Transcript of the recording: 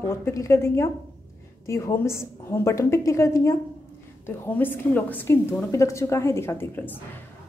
Fourth पे click कर देंगे आप तो ये होम बटन पे क्लिक कर देंगे आप तो home screen lock screen दोनों पे लग चुका है। दिखाते हैं फ्रेंड्स।